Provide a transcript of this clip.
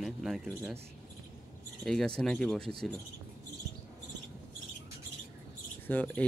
নারকেল গাছ, এই গাছে নাকি বসেছিল। তো এই।